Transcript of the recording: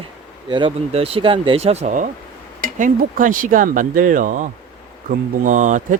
여러분들 시간 내셔서 행복한 시간 만들러 금붕어.